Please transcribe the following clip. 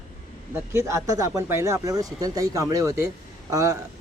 नक्कीच आताच आपण पाहिलं, आपल्याकडे शीतलताई कांबळे होते.